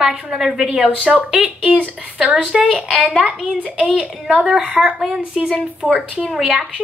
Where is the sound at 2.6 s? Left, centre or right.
Centre.